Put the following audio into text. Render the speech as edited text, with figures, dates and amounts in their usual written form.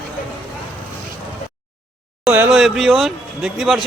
Hello everyone, দেখতে পারছো।